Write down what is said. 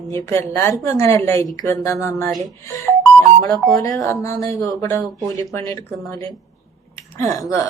ഇനിയിപ്പോൾ എല്ലാവർക്കും അങ്ങനെയല്ലായിരിക്കും. എന്താന്ന് പറഞ്ഞാൽ നമ്മളെ പോലെ അന്നാന്ന് ഇവിടെ കൂലിപ്പണി എടുക്കുന്നവര്.